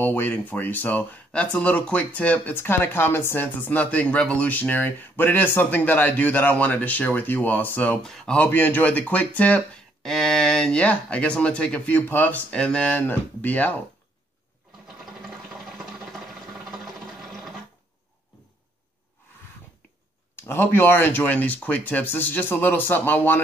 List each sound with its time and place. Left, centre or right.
0.0 s speech: left
2.5 s speech: left
8.0 s speech: centre
8.4 s speech: left
10.0 s speech: centre; by 12.4 s left
12.4 s speech: centre
16.8 s sewing machine: centre
20.3 s speech: left